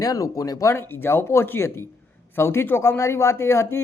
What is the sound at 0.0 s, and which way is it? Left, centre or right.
Speech, left.